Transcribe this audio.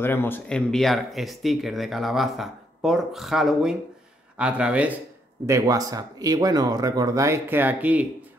Podremos enviar stickers de calabaza por Halloween a través de WhatsApp. Y bueno, recordáis que aquí